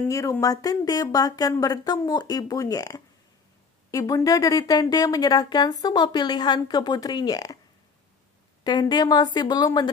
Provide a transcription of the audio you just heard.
Rumah Tende bahkan bertemu ibunya. Ibunda dari Tende menyerahkan semua pilihan ke putrinya. Tende masih belum menerima.